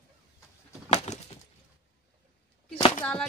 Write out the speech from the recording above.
Kisa jala.